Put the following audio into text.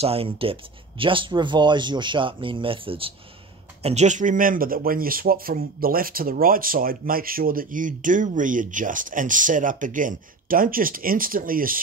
Same depth. Just revise your sharpening methods. And just remember that when you swap from the left to the right side, make sure that you do readjust and set up again. Don't just instantly assume.